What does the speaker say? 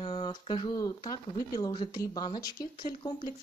Скажу так, выпила уже 3 баночки цель комплекс.